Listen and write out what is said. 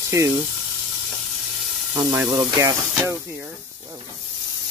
Two on my little gas stove here. Whoa.